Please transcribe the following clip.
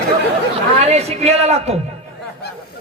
अरे, शिकलेला लागतो.